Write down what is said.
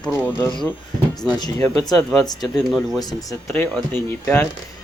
Продажу. Значить, ГБЦ 21083 1,5.